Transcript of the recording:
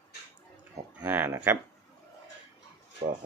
65 นะครับ ก็